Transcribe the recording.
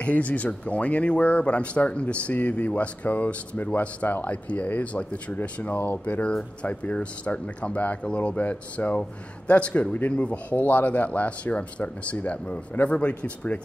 Hazies are going anywhere, but I'm starting to see the West Coast, Midwest style IPAs, like the traditional bitter type beers, starting to come back a little bit. So that's good. We didn't move a whole lot of that last year. I'm starting to see that move. And everybody keeps predicting